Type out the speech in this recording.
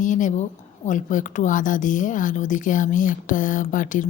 নিয়ে নেব অল্প একটু আদা দিয়ে। আর ওদিকে আমি একটা বাটির।